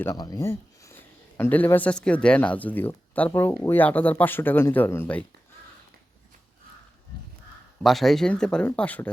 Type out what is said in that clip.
দিলাম আমি, হ্যাঁ। ডেলিভারি চার্জ কেউ দেয় না যদিও, তারপর ওই ৮,৫০০ টাকা নিতে পারবেন বাইক, বাসায় এসে নিতে পারবেন ৫০০ টাকা।